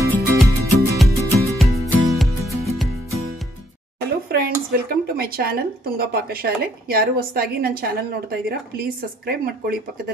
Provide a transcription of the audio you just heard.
Hello friends, welcome to my channel Tunga Pakashale. ಯಾರು ಹೊಸದಾಗಿ ನನ್ನ ಚಾನಲ್ ನೋಡ್ತಾ ಇದ್ದೀರಾ, ಪ್ಲೀಸ್ ಸಬ್ಸ್ಕ್ರೈಬ್ ಮಾಡ್ಕೊಳ್ಳಿ. ಪಕ್ಕದಲ್ಲಿ.